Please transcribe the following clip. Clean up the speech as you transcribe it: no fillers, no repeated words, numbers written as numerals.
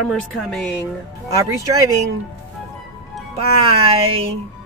Summer's coming. Aubrey's driving. Bye.